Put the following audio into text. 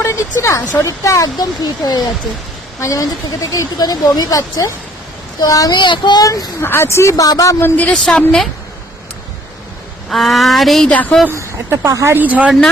করে নিচ্ছি না, শরীরটা একদম ফিট হয়ে যাচ্ছে। মাঝে মাঝে থেকে থেকে একটুখানি বমি পাচ্ছে। তো আমি এখন আছি বাবা মন্দিরের সামনে। আর এই দেখো একটা পাহাড়ি ঝর্ণা।